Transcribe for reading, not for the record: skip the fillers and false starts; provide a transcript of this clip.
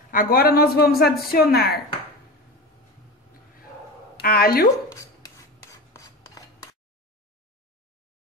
Agora nós vamos adicionar alho.